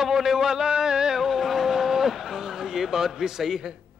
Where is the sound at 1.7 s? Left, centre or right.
Centre.